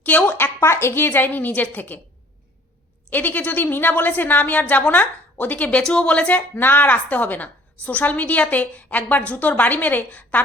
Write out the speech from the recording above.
কেউ এক পা এগিয়ে যায়নি নিজের থেকে। এদিকে যদি মিনা বলেছে না আমি আর যাব না, ওদিকে বেচুও বলেছে না আর আসতে হবে না। সোশ্যাল মিডিয়াতে একবার জুতোর বাড়ি মেরে তার।